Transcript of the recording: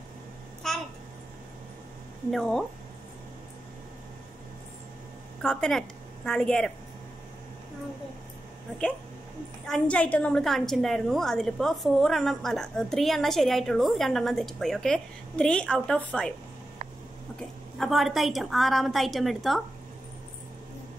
Carrot. No. Coconut, നാളികേരം. Okay, 5 item നമ്മൾ കാണിച്ചിട്ടുണ്ടായിരുന്നു. അതിലിപ്പോൾ 4 എണ്ണം അല്ല 3 എണ്ണം ശരിയായിട്ടുള്ളൂ, 2 എണ്ണം തെറ്റിപ്പോയി. Okay, 3 out of 5. Okay, അപ്പോൾ അടുത്ത ഐറ്റം, ആറാമത്തെ ഐറ്റം എടുത്തോ.